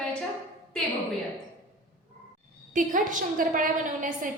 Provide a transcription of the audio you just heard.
ते बघूयात. तिखट शंकरपाळ्या बनवण्यासाठी.